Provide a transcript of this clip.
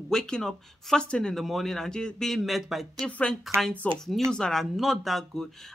Waking up first thing in the morning and just being met by different kinds of news that are not that good.